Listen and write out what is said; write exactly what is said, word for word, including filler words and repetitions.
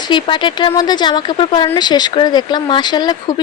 Three পার্টেরটার মধ্যে জামা কাপড় পরানো শেষ করে দেখলাম মাশাআল্লাহ খুবই।